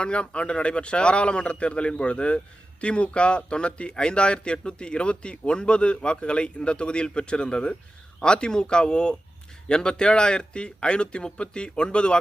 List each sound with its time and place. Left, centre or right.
0.0 s speech: left